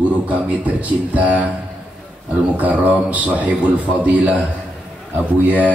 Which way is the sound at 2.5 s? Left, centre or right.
Right.